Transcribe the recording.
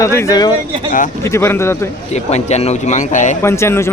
जातोय हिचा व्यवहार? हा? कितीपर्यंत जातोय? ते 95ची मागताय. 95ची.